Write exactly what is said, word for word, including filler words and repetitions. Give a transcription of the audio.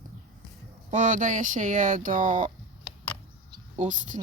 Podaje się je do ust.